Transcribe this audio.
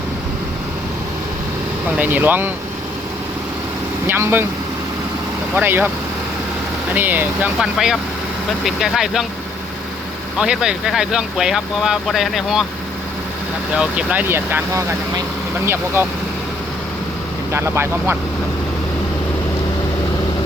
บางใดนี่ร้อง ยำมึง แต่พอได้อยู่ครับ อันนี้เครื่องปั่นไฟครับมันปิดคล้ายๆเครื่อง เอาเฮ็ดไปคล้ายๆเครื่องป่วยครับเพราะว่าบ่ได้ในห่อ ครับเดี๋ยวเก็บรายละเอียดการห่อกันยังไม่มันเงียบกว่าเก่า เป็นการระบายความร้อนครับ